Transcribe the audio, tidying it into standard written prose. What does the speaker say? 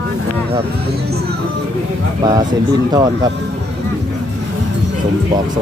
นี่ครับ ปลาเซนดินทอนครับ สมปอกส